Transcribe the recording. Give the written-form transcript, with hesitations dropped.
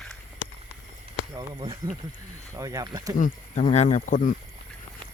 เราก็เหมือน เราหยับแล้ว ทำงานกับคน